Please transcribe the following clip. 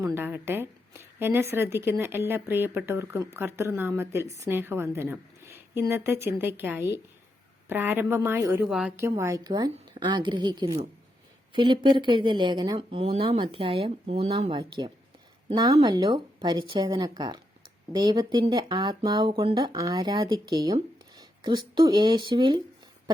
ഉണ്ടാകട്ടെ. എന്നെ ശ്രദ്ധിക്കുന്ന എല്ലാ പ്രിയപ്പെട്ടവർക്കും കർത്തൃനാമത്തിൽ സ്നേഹവന്ദനം. ഇന്നത്തെ ചിന്തയ്ക്കായി പ്രാരംഭമായി ഒരു വാക്യം വായിക്കുവാൻ ആഗ്രഹിക്കുന്നു. ഫിലിപ്പിയർക്കെഴുതിയ ലേഖനം 3-ാം അധ്യായം 3-ാം വാക്യം. നാമല്ലോ പരിച്ഛേദനക്കാർ, ദൈവത്തിന്റെ ആത്മാവ് കൊണ്ട് ആരാധിക്കുകയും ക്രിസ്തു യേശുവിൽ.